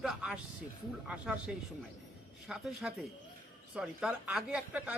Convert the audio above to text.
আসছে, ফুল আসার সেই সময় সাথে সাথে, সরি, তার আগে একটা কাজ।